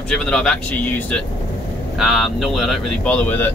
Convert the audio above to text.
Driven that I've actually used it. Normally I don't really bother with it.